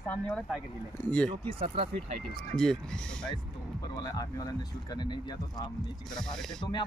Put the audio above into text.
सामने वाला टाइगर हिल है ये जो कि 17 फीट हाइट है उसकी। ये तो गाइस, तो ऊपर वाला आर्मी वाला ने शूट करने नहीं दिया, तो हम नीचे की तरफ आ रहे थे। तो मैं।